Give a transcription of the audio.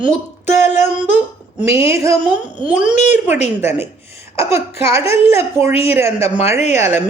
முத்தலம்பு மேகமும் முன்னீர் படிந்தனை. அப்போ கடல்ல பொழியிற அந்த மழையால்,